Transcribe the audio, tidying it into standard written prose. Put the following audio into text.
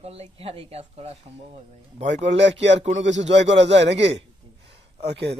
করলে কি আর এই কাজ করা সম্ভব হবে? ভয় করলে কি আর কোনো কিছু জয় করা যায় নাকি? ওকে।